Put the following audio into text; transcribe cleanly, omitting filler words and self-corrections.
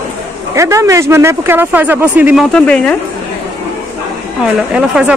É da mesma, né? Porque ela faz a bolsinha de mão também, né? Olha, ela faz a